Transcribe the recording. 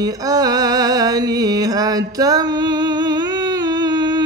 آلهة.